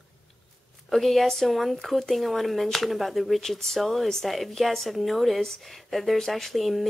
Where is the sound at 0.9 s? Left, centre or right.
Centre.